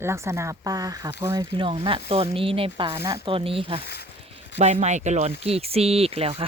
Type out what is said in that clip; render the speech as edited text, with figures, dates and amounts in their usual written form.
ลักษณะป่าค่ะพ่อแม่พี่น้องณตอนนี้ในป่าณตอนนี้ค่ะ ใบไม้กระหลอนกีกซีกแล้วค่ะ